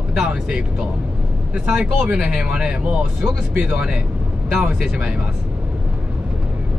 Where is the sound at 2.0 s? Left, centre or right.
Right.